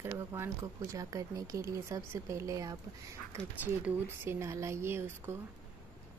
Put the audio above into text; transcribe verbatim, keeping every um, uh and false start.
भगवान को पूजा करने के लिए सबसे पहले आप कच्चे दूध से नहलाइए उसको।